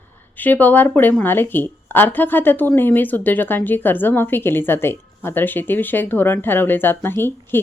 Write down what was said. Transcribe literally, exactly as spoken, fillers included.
श्री पवार पुढे म्हणाले की, अर्थ खात्यातून नेहमीच उद्योजकांची कर्जमाफी केली जाते, मात्र शेतीविषयक धोरण ठरवले जात नाही. ही.